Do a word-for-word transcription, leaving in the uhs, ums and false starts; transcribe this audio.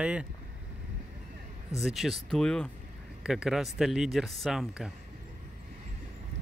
Зачастую как раз-то лидер самка.